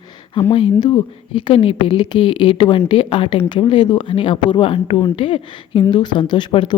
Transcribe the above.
అమ్మ ఇందు, ఇక నీ పెళ్ళికి ఎటువంటి ఆటంకం లేదు అని అపూర్వ అంటూ ఉంటే ఇందు సంతోషపడుతూ.